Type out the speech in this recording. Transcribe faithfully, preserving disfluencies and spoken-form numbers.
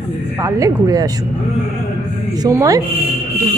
পারলে ঘুরে আসুন। সময়।